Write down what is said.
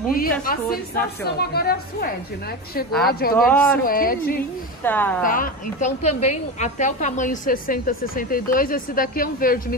Muitas E a cores na jogger. sensação Agora é a suede, né? Que chegou a jogger de suede. Que linda! Tá? Então também até o tamanho 60, 62. Esse daqui é um verde.